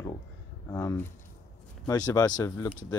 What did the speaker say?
Most of us have looked at